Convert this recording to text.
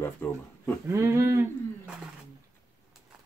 Left over. Mm-hmm.